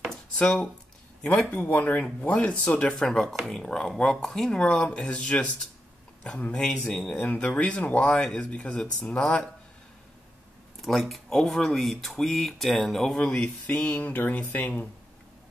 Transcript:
So you might be wondering what is so different about CleanROM. Well, CleanROM is just amazing, and the reason why is because it's not like overly tweaked and overly themed or anything.